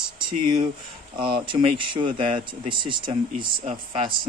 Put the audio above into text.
to make sure that the system is fastened.